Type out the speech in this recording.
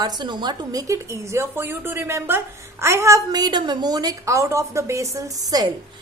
Carcinoma, to make it easier for you to remember, I have made a mnemonic out of the basal cell.